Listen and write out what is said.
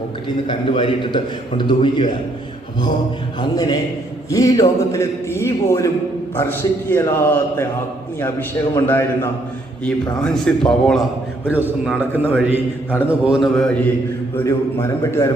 പോക്കറ്റിൽ നിന്ന് കരണ്ട് വാരിയിട്ടിട്ട് കൊണ്ട് ധൂപിക്കുകയാണ്. അപ്പോൾ അങ്ങനെ ഈ ലോകത്തിലെ തീ പോലും സ്പർശിക്കാത്ത അഗ്നി അഭിഷേകമുണ്ടായിരുന്ന ഈ ഫ്രാൻസിസ് പവോള ഒരു ദിവസം നടക്കുന്ന വഴി, നടന്നു പോകുന്ന വഴി ഒരു മരം വെട്ടുകാരൻ.